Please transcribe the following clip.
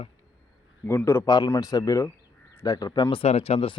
Guntur parliament సభ్యులు doctor Pemmasani Chandrasekhar.